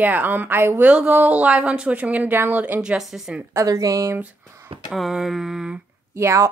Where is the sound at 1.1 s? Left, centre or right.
Right.